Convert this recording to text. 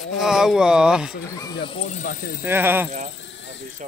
Aua. So richtig wie der Boden wackelt. Ja. Ja, hab ich schon.